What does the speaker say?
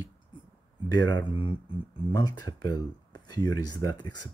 There are multiple theories that explain.